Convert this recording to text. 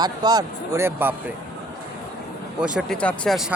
60 পার? ওরে বাপরে, 65 চাচ্ছে আর।